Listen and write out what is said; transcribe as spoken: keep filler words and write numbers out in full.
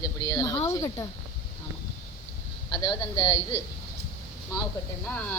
மஞ்சப்பொடி அதெல்லாம் வச்சு. மாவு கட்டா? ஆமாம், அதாவது அந்த இது மாவு கட்டுன்னா.